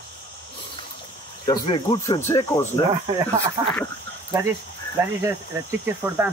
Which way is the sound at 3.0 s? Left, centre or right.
Centre.